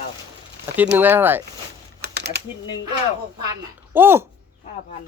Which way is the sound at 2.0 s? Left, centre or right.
Right.